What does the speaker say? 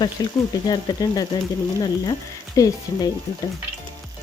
Special കൂട്ട് ചേർത്തിട്ട് ഉണ്ടാക്കാൻ വെച്ചിട്ടുണ്ടെങ്കിൽ നല്ല ടേസ്റ്റ് ഉണ്ടായിരിക്കും കേട്ടോ.